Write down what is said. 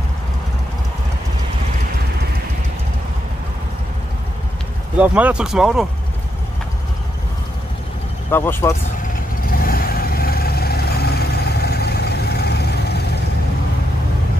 Wir laufen weiter zurück zum Auto. Da war schwarz.